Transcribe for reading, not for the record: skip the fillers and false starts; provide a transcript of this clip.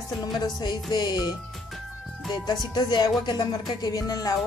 Hasta el número 6 de tacitas de agua, que es la marca que viene en la